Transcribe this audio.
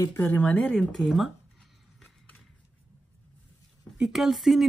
E per rimanere in tema, i calzini.